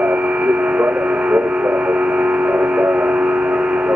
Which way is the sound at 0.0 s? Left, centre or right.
Right.